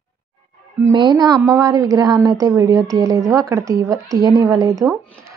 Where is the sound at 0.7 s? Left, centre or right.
Centre.